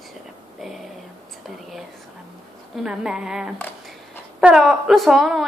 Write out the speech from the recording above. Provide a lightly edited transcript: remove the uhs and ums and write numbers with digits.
Piacerebbe sapere che sono una me, però lo sono.